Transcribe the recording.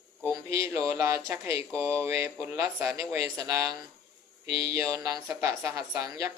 Kumbhīro rājagahiko, vepullassa nivesanaṃ, bhiyyo naṃ satasahassaṃ,